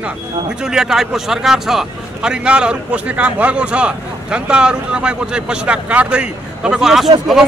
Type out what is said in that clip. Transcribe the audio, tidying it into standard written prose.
बिचौलिया टाइपको सरकार छ, अरिङ्गालहरू पोस्ने काम भएको छ, जनताहरू तपाईँको चाहिँ पसिना काट्दै तपाईँको आँसु।